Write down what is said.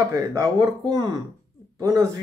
Dar oricum, până